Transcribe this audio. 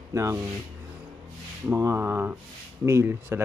Ng mga male sa.